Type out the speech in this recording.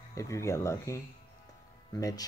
If you get lucky.